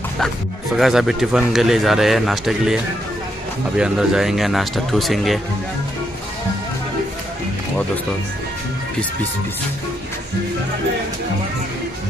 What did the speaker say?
So guys अभी tiffin के लिए जा रहे हैं, नाश्ते के लिए। अभी अंदर जाएंगे, नाश्ता ठूसेंगे। और दोस्तों piece piece piece.